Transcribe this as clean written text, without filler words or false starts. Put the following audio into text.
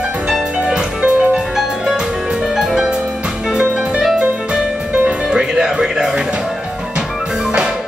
Break it down, break it down, break it down.